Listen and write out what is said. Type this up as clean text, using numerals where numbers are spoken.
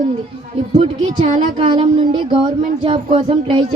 ఉంది. ఇప్పటికీ చాలా కాలం నుండి గవర్నమెంట్ జాబ్ కోసం ట్రై.